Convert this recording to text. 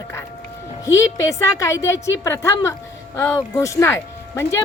सरकार ही पेसा कायद्याची प्रथम घोषणा आहे. म्हणजे.